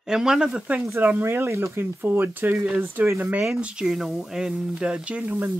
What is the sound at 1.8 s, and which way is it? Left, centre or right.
Speech, right.